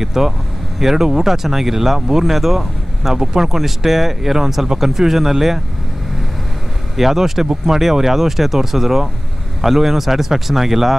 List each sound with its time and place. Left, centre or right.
0.0 s speech: centre
7.0 s speech: centre